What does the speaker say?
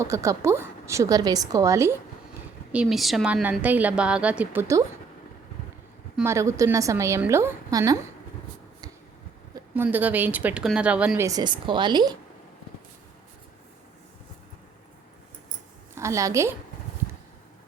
ఒక cup sugar వేసుకోవాలి. ఈ మిశ్రమాన్ని అంతా ఇలా బాగా తిప్పుతూ మరుగుతున్న సమయంలో మనం ముందుగా వేయించి పెట్టుకున్న రవ్వను వేసేసుకోవాలి. అలాగే.